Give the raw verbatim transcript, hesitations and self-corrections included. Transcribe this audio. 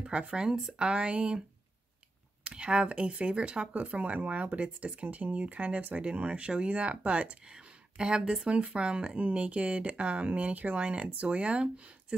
Preference. I have a favorite top coat from Wet n Wild, but it's discontinued kind of, so I didn't want to show you that. But I have this one from Naked um, Manicure line at Zoya. This